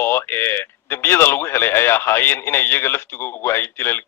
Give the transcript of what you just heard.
Dembiyada lagu helay ay ahaayeen inay iyaga laftigoogu ay dilal.